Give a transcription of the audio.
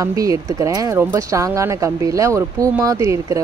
கம்பி எடுத்துக்கிறேன். ரொம்ப ஸ்ட்ராங்கான கம்பியில் ஒரு பூ மாதிரி இருக்கிற.